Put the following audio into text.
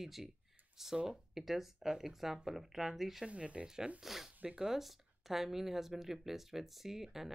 So it is an example of transition mutation because thymine has been replaced with C and